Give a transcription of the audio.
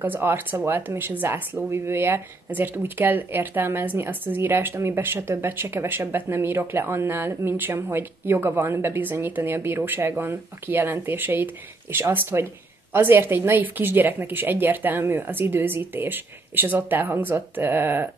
Az arca voltam és a zászlóvivője, ezért úgy kell értelmezni azt az írást, amiben se többet, se kevesebbet nem írok le annál, mintsem, hogy joga van bebizonyítani a bíróságon a kijelentéseit, és azt, hogy azért egy naív kisgyereknek is egyértelmű az időzítés, és az ott elhangzott.